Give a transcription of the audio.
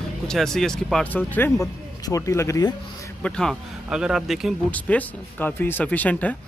कुछ ऐसी है इसकी पार्सल ट्रे, बहुत छोटी लग रही है, बट हाँ अगर आप देखें बूट स्पेस काफ़ी सफिशेंट है।